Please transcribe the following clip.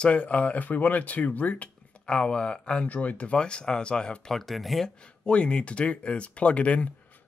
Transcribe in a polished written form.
So if we wanted to root our Android device, as I have plugged in here, all you need to do is plug it in.